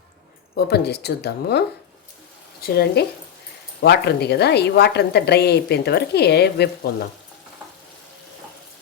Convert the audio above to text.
Open చేసి చూద్దాము. చూడండి, వాటర్ ఉంది కదా, ఈ వాటర్ అంతా డ్రై అయిపోయేంత వరకు వేపుకుందాం.